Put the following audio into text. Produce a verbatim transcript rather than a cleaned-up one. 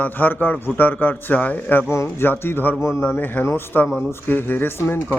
আধার card, voter card চায় এবং জাতি ধর্মর নামে হেনস্থা মানুষকে হ্যারাসমেন্ট করে।